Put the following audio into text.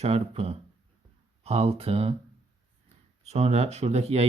Çarpı 6. Sonra şuradaki yayı.